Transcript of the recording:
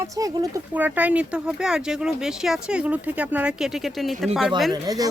আছে এগুলো তো পুরাটাই নিতে হবে, আর যেগুলো বেশি আছে এগুলো থেকে আপনারা কেটে কেটে নিতে পারবেন।